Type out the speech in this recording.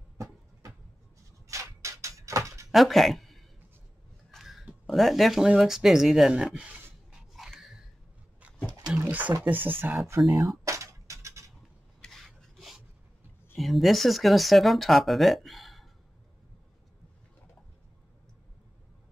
Okay. Well, that definitely looks busy, doesn't it? And we'll set this aside for now. And this is going to sit on top of it.